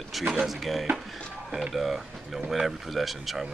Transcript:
Treat it as a game and win every possession, try to win.